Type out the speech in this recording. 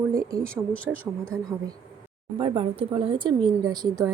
করলে এই সমস্যার সমাধান হবে। নাম্বার 12-তে বলা হয়েছে মীন রাশি। দয়া।